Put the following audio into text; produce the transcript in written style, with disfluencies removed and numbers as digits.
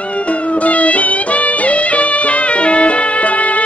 (no speech)